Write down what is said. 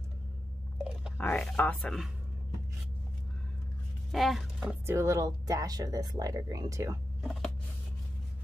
All right, awesome. Yeah, let's do a little dash of this lighter green too.